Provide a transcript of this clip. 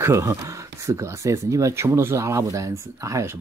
刺客 assassin，基本上全部都是阿拉伯单词。那还有什么？